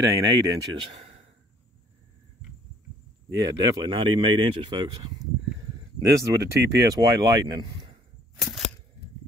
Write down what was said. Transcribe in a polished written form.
It ain't 8 inches. Yeah, definitely not even 8 inches, folks. This is with the TPS White Lightning.